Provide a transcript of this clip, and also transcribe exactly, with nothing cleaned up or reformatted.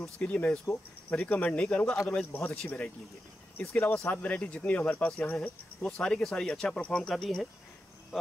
Fruits के लिए मैं इसको रिकमेंड नहीं करूँगा, अदरवाइज़ बहुत अच्छी वैरायटी है ये। इसके अलावा सात वैरायटी जितनी हमारे पास यहाँ है वो सारी के सारी अच्छा परफॉर्म कर रही हैं।